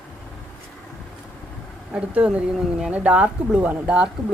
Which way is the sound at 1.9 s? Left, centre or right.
Centre.